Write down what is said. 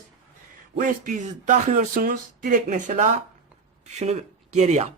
USB'yi takıyorsunuz. Direkt mesela şunu geri yap.